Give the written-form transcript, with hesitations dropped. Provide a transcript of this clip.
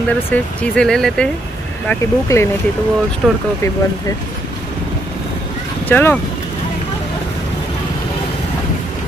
अंदर से चीज़ें ले लेते हैं, बाकी बुक लेनी थी तो वो स्टोर तो भी बंद है। चलो।